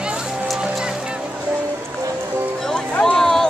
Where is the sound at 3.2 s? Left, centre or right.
Centre.